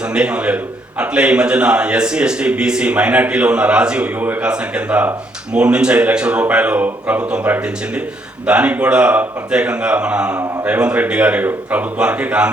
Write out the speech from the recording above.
సందేహం లేదు. అట్లే ఈ మధ్యన SC, ST, BC మైనార్టీలో ఉన్న రాజీవ్ యువ వికాసం కింద 3 నుంచి 5 లక్షల రూపాయలు ప్రభుత్వం ప్రకటించింది. దానికి కూడా ప్రత్యేకంగా మన రేవంత్ రెడ్డి గారి ప్రభుత్వానికి, కాంగ్రెస్.